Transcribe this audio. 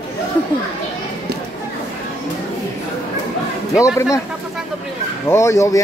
Luego, prima. ¿Qué está pasando, primo? No, yo bien.